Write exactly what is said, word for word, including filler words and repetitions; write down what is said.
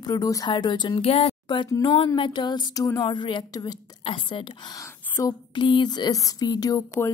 Produce hydrogen gas, but non-metals do not react with acid. So please इस video को।